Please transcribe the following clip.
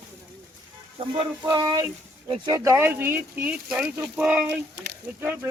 100 रुपये, 110, 20, 30, 40 रुपये, 41.